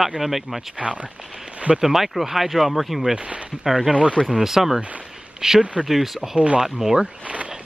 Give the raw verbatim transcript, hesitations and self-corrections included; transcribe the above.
Not gonna make much power. But the micro hydro I'm working with, or gonna work with in the summer, should produce a whole lot more.